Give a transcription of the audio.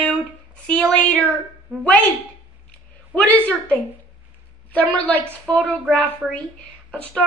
Dude. See you later. Wait! What is your thing? Summer likes photography and